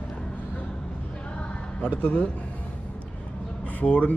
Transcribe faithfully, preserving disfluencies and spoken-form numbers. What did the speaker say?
അടുത്തത് ഫോർഡിന്റെ.